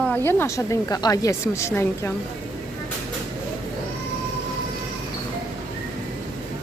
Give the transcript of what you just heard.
А, є наша динька? А, є смачненьке.